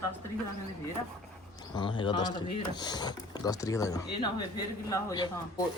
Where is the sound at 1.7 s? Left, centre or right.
Centre.